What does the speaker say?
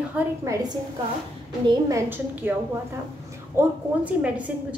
हर एक मेडिसिन का name mention किया हुआ था और कौन सी मेडिसिन मुझे।